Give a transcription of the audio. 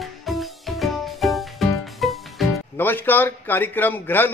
नमस्कार, कार्यक्रम गृह।